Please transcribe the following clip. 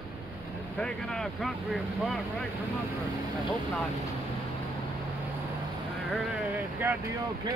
It's taking our country apart right from under us. I hope not. I heard it's got the okay.